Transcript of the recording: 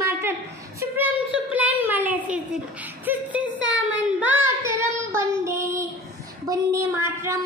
Mataram. Supram Suplam Malasi Sissaman Mataram Bande Bande Mataram.